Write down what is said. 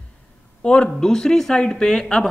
और दूसरी साइड पे अब।